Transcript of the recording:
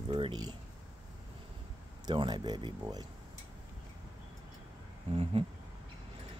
Verdi. Don't I, baby boy? Mm-hmm.